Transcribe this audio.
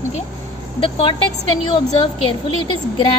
Okay. The cortex, when you observe carefully, it is